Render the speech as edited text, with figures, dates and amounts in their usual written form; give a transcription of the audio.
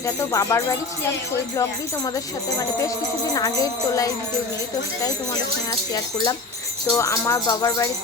এটা তো বাবার বাড়ি ছিলাম, সেই ব্লগই তোমাদের সাথে, মানে বেশ কিছুদিন আগের তোলা এই ভিডিওগুলি, তো সেটাই তোমাদের সঙ্গে শেয়ার করলাম। তো আমার বাবার বাড়ি।